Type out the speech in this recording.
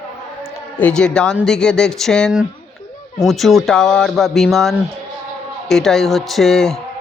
এই যে ডান দিকে দেখছেন উঁচু টাওয়ার বা বিমান, এটাই হচ্ছে।